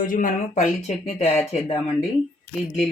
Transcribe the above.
ఈరోజు మనము పల్లి చట్నీ తయారు చేద్దామండి. ఇడ్లీలో.